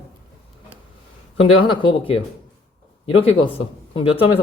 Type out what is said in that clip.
그럼 내가 하나 그어볼게요. 이렇게 그었어. 그럼 몇 점에서